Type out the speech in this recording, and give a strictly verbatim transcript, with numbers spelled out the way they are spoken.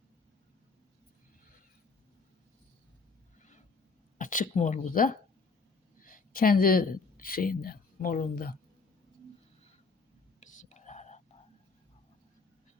Açık mor bu da. Kendi şeyinden, morundan. Bismillahirrahmanirrahim.